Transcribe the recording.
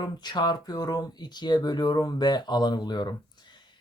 Çarpıyorum, 2'ye bölüyorum ve alanı buluyorum.